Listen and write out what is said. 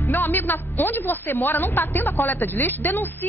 Meu amigo, onde você mora não está tendo a coleta de lixo? Denuncie.